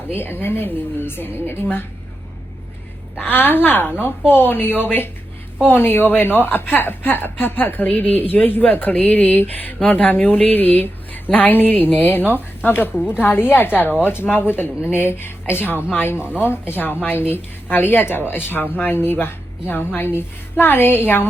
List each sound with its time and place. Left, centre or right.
0.1 s speech: left
3.2 s speech: left
16.1 s speech: right
16.4 s speech: left